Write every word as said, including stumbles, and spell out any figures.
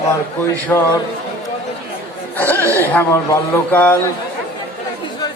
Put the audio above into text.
আমার কৈশোর, আমার বাল্যকাল।